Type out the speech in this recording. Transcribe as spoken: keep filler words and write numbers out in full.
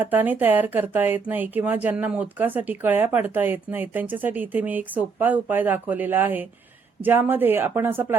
हाताने तयार करता येत नाही किंवा ज्यांना मोदकासाठी कळ्या पाडता येत नाही त्यांच्यासाठी इथे मी एक सोपा उपाय दाखवलेला आहे, ज्यामध्ये आपण असा.